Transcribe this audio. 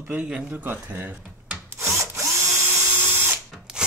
빼기가 힘들 것 같아.